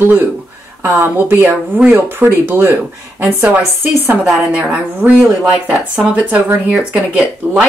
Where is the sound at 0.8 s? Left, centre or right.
Right; by 7.6 s centre.